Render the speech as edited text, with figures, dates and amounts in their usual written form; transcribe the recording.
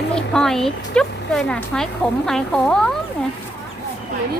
มีหอยจุ๊บด้วยนะหอยขมหอยขมเนี่ย